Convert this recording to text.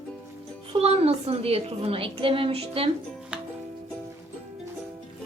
Sulanmasın diye tuzunu eklememiştim.